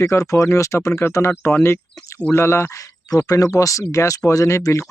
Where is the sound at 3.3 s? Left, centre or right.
Left.